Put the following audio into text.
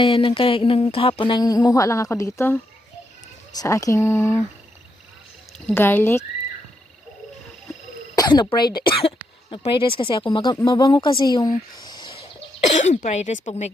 Ayan, nang kahapon, nanguha lang ako dito sa aking garlic. Nag-fried rice kasi ako. Mabango kasi yung fried rice pag may